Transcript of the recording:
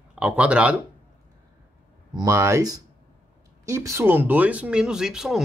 Ao quadrado, mais y2 menos y1.